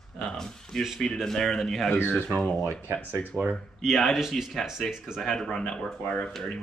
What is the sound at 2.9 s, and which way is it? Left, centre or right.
Speech, left.